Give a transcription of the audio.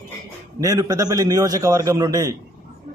నేను పెద్దపల్లి నియోజకవర్గం నుండి.